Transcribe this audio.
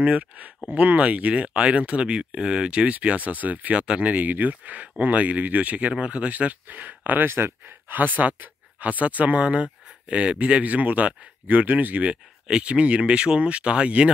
Görünüyor. Bununla ilgili ayrıntılı bir ceviz piyasası, fiyatlar nereye gidiyor? Onunla ilgili video çekerim arkadaşlar. Arkadaşlar hasat zamanı, bir de bizim burada gördüğünüz gibi Ekim'in 25'i olmuş. Daha yeni.